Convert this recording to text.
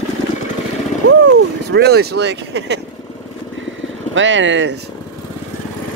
Woo! It's really slick. Man, it is.